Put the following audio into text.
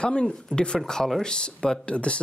Come in different colors, but this